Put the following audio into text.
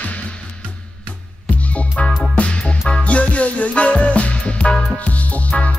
Yeah, yeah, yeah, yeah.